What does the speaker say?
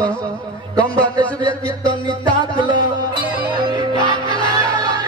कम बा कैसे भैया कि तनी ताक लो।